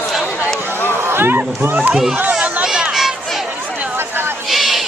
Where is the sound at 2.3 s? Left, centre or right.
Right.